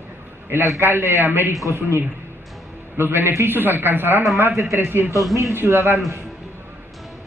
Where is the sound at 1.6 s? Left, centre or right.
Left.